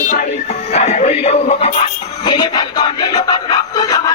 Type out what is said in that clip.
তারা রইল কপাট, ভেঙে ফেল।